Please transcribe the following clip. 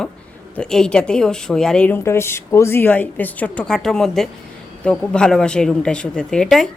তো এইটাতেই ও শোয়। আর এই রুমটা বেশ কোজি হয়, বেশ ছোট্টখাটোর মধ্যে, তো খুব ভালোবাসে এই রুমটায় শুতে। তো এটাই।